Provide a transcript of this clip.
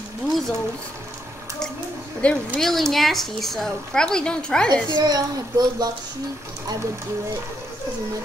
Boozles. But they're really nasty, so probably don't try this. If you're on a good luck streak, I would do it. Because it might